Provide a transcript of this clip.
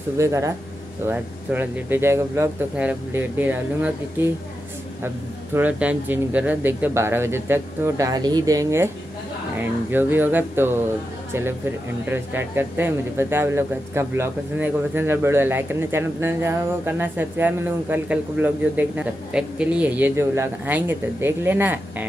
सुबह करा, तो आज थोड़ा लेट हो जाएगा ब्लॉग, तो खैर अब लेट ही डालूंगा क्योंकि अब थोड़ा टाइम चेंज कर रहा है, देखते 12 बजे तक तो डाल ही देंगे एंड जो भी होगा। तो चलो फिर इंट्रो स्टार्ट करते हैं। मुझे पता है आप लोग आज का ब्लॉग पसंद है, पसंद है बड़े लाइक करना, चैनल पसंद है करना सब्सक्राइब। मिलूंगा कल को ब्लॉग जो देखना, तब तक के लिए ये जो ब्लॉग आएंगे तो देख लेना।